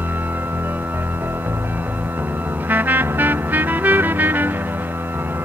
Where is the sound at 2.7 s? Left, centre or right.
Right.